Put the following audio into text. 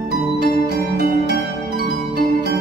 (no speech)